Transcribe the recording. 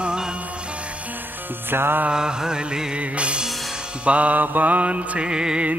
जाहले बाबांचे.